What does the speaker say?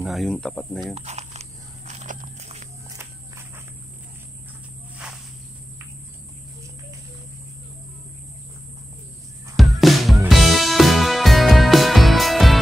Na yun, tapat na yun.